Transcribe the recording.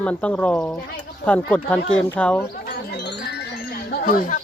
มันต้องรอผ่านกฎผ่านเกณฑ์เขา นี่